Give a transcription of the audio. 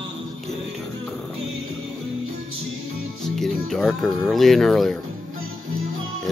It's getting darker early and earlier. It's getting darker early and earlier.